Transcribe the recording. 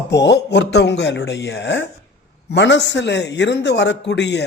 அப்போ ஒருத்தவங்களுடைய மனசுல இருந்து வரக்கூடிய